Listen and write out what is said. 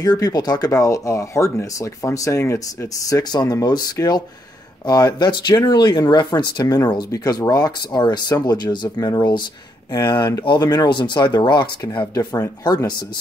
Hear people talk about hardness, like if I'm saying it's 6 on the Mohs scale, that's generally in reference to minerals because rocks are assemblages of minerals and all the minerals inside the rocks can have different hardnesses.